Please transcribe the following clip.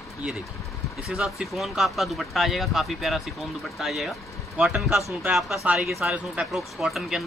ये देखिए इसके साथ सिफोन का आपका दुपट्टा आ जाएगा, काफी प्यारा सिफोन दुपट्टा आ जाएगा। कॉटन का सूट है आपका, सारे के सारे suit approx cotton के अंदर।